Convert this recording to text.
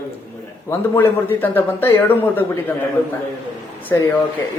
ಮೂಳೆ. ಒಂದು ಮೂಳೆ ಮುರಿದಿತ್ತಂತ ಬಂತ, ಎರಡು ಮುರಿದೋಗ್ಬಿಟ್ಟಿತ್ತಂತ ಬಂತ? ಸರಿ, ಓಕೆ.